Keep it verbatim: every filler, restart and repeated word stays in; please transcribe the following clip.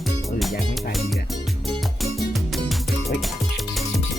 เออยังไม่ตายดีอะ เฮ้ย